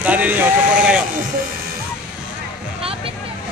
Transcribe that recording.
Tani ninyo, suko na kayo.